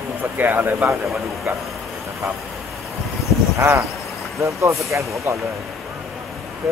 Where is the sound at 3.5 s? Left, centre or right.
Right.